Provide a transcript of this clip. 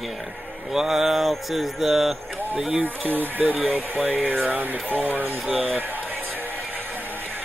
Here? What else is the YouTube video player on the forums?